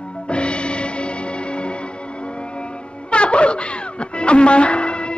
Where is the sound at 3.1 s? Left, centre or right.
Left.